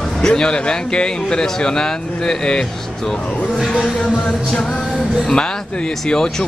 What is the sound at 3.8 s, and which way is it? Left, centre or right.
Music, centre.